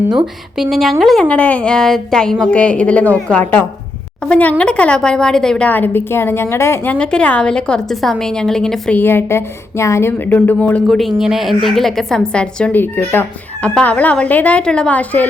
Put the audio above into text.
പിന്നെ ഞങ്ങൾ ഞങ്ങളുടെ ടൈമൊക്കെ ഇതിൽ നോക്കുക കേട്ടോ. അപ്പോൾ ഞങ്ങളുടെ കലാപരിപാടി ഇതാ ഇവിടെ ആരംഭിക്കുകയാണ്. ഞങ്ങൾക്ക് രാവിലെ കുറച്ച് സമയം ഞങ്ങളിങ്ങനെ ഫ്രീ ആയിട്ട് ഞാനും ഡുണ്ടുമോളും കൂടി ഇങ്ങനെ എന്തെങ്കിലുമൊക്കെ സംസാരിച്ചുകൊണ്ടിരിക്കും കേട്ടോ. അപ്പോൾ അവൾ അവളുടേതായിട്ടുള്ള ഭാഷയിൽ